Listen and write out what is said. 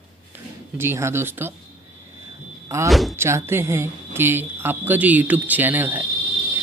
जी हाँ दोस्तों, आप चाहते हैं कि आपका जो यूट्यूब चैनल है।